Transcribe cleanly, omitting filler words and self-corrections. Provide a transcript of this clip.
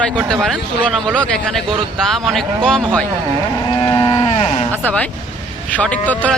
করতে পারেন, তুলনামূলক এখানে গরুর দাম অনেক কম হয়। আচ্ছা ভাই, সঠিক তথ্যটা।